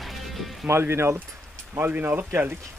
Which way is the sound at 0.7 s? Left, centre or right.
Right.